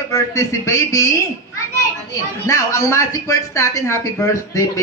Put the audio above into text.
Birthday si baby. Now, ang magic words natin, happy birthday,